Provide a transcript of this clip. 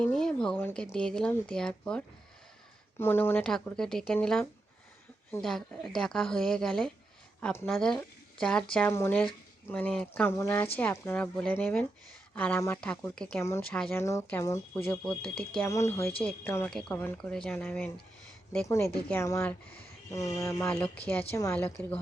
নিয়ে ভগবানকে দিয়ে দিলাম। দেওয়ার পর মনে মনে ঠাকুরকে ডেকে নিলাম। দেখা হয়ে গেলে আপনাদের যার যা মনের মানে কামনা আছে আপনারা বলে নেবেন। আর আমার ঠাকুরকে কেমন সাজানো, কেমন পুজো পদ্ধতি কেমন হয়েছে একটু আমাকে কমেন্ট করে জানাবেন। দেখুন এদিকে আমার মা লক্ষ্মী আছে, মা লক্ষ্মীর ঘর।